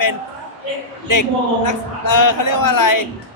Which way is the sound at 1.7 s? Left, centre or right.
Left.